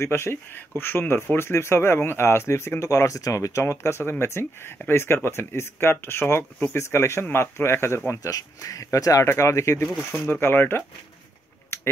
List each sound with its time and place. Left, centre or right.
0.0 s speech: left
8.2 s speech: left
10.4 s speech: left